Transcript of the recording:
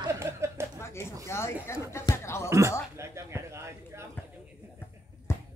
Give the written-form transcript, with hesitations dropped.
Má vậy sao chơi, chết chết sát cái đầu nữa. Lại 100.000 được rồi.